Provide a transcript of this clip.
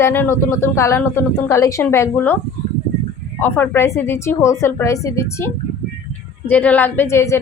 নতুন নতুন কালার, নতুন নতুন কালেকশন ব্যাগগুলো অফার প্রাইসে দিচ্ছি, হোলসেল প্রাইসে দিচ্ছি। যেটা লাগবে, যে।